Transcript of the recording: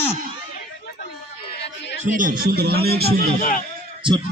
সুন্দর সুন্দর, অনেক সুন্দর। ছোট্ট।